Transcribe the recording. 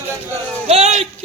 జై.